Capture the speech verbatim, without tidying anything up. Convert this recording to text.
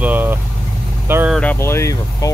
The third, I believe, or fourth.